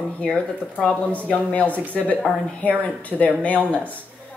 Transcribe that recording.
Here that the problems young males exhibit are inherent to their maleness.